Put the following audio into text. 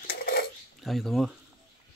Chang yu tamo.